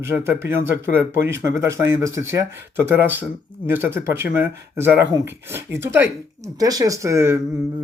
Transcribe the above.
Że te pieniądze, które powinniśmy wydać na inwestycje, to teraz niestety płacimy za rachunki. I tutaj też jest.